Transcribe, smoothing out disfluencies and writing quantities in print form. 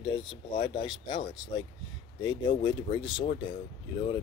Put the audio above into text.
Does imply nice balance. Like, they know when to bring the sword down. You know what I